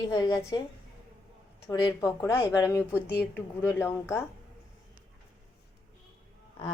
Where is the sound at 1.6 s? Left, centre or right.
Centre.